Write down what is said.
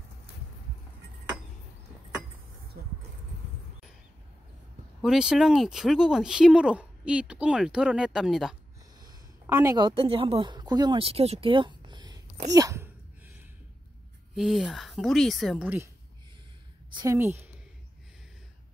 우리 신랑이 결국은 힘으로 이 뚜껑을 덜어냈답니다. 안에가 어떤지 한번 구경을 시켜줄게요. 이야, 이야, 물이 있어요. 물이. 샘이.